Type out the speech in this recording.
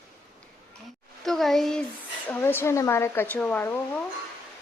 તો ગાઈઝ, હવે છે ને મારે કચરો વાળવો હો.